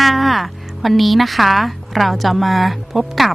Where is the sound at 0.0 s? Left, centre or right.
Centre.